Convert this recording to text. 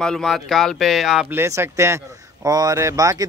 मालूमात कॉल पे आप ले सकते हैं। और बाकी।